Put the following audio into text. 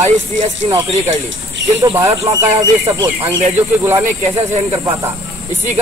ICS की नौकरी कर ली, किंतु भारत माँ का यह वीर सपूत अंग्रेजों की गुलामी कैसे सहन कर पाता। इसी।